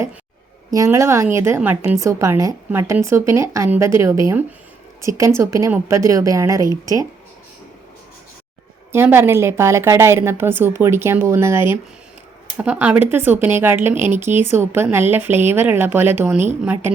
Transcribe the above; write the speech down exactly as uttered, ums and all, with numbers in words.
ഞങ്ങൾ വാങ്ങിയത് mutton സൂപ്പാണ്. Mutton സൂപ്പിന് അൻപത് രൂപയും ചിക്കൻ സൂപ്പിന് മുപ്പത് രൂപയാണ് റേറ്റ്. ഞാൻ പറഞ്ഞില്ലേ പാലക്കാടായിരുന്നപ്പം സൂപ്പ് കുടിക്കാൻ പോകുന്ന കാര്യം. അപ്പം അവിടുത്തെ സൂപ്പിനെക്കാട്ടിലും എനിക്ക് ഈ സൂപ്പ് നല്ല ഫ്ലേവർ ഉള്ള പോലെ തോന്നി. മട്ടൺ.